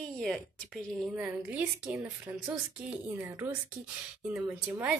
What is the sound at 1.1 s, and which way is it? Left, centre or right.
Speech, centre.